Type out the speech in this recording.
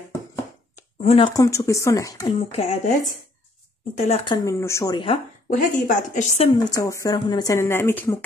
هنا قمت بصنع المكعبات انطلاقا من نشورها، وهذه بعض الأجسام المتوفرة هنا، مثلا مثل.